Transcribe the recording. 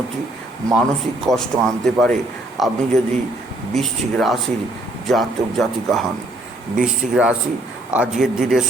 মানসিক কষ্ট আনতে পারে আপনি যদি বৃশ্চিক রাশির জাতক জাতিকা হন। বৃশ্চিক রাশি আজকের দিনে।